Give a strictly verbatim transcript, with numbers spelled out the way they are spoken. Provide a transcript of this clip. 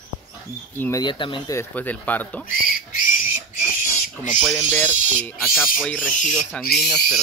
Inmediatamente después del parto. Como pueden ver, eh, acá hay residuos sanguíneos, pero